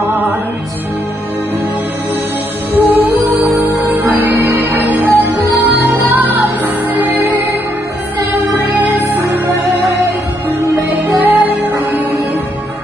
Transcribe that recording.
Heart. Who is the light I see? Make them.